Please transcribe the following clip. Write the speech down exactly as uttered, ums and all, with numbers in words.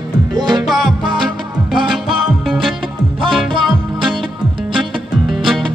Oh, papa, papa, papa.